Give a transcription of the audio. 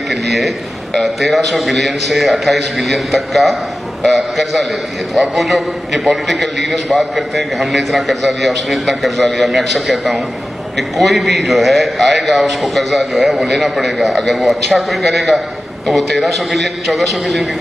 के लिए 1300 बिलियन से 28 बिलियन तक का कर्जा लेती है। तो अब वो जो ये पॉलिटिकल लीडर्स बात करते हैं कि हमने इतना कर्जा लिया, उसने इतना कर्जा लिया, मैं अक्सर कहता हूँ कि कोई भी जो है आएगा, उसको कर्जा जो है वो लेना पड़ेगा। अगर वो अच्छा कोई करेगा तो वो 1300 बिलियन, 1400 बिलियन।